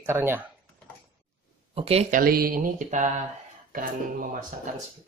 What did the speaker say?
Speakernya. Oke, kali ini kita akan memasangkan speaker.